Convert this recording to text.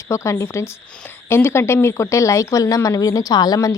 మర్చిపోకండి ఫ్రెండ్స్. ఎందుకంటే మీరు కొట్టే లైక్ వలన మన వీడియోని చాలామంది.